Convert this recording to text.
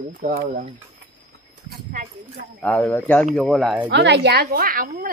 Cơ là là trên vô là. Ủa là vợ của ổng.